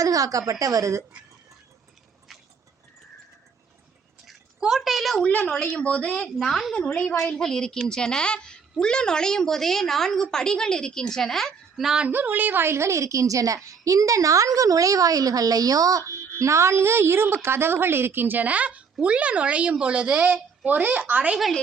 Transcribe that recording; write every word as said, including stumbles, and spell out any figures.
பாதுகாக்கப்பட்டு வருது. கோட்டையில் உள்ள நுழையும் போது நான்கு நுழைவாயில்கள் இருக்கின்றன. உள்ள நுழையும் போதே நான்கு படிகள் இருக்கின்றன, நான்கு நுழைவாயில்கள் இருக்கின்றன. இந்த நான்கு நுழைவாயில்கள்லையும் நான்கு இரும்பு கதவுகள் இருக்கின்றன. உள்ள நுழையும் பொழுது ஒரு அறைகள்.